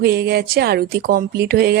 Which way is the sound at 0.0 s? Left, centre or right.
Right.